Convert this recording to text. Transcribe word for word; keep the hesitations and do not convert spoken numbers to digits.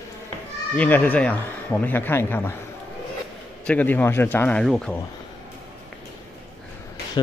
应该是这样。我们先看一看吧。这个地方是展览入口，是。